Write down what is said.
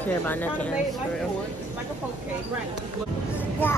Care about nothing else, for real. Like a poke cake. Right.